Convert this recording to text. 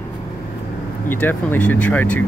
You definitely should try to